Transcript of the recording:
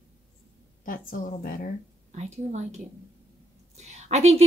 That's a little better. I do like it. I think